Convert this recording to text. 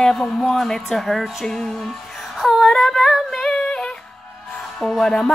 Ever wanted to hurt you. What about me? What am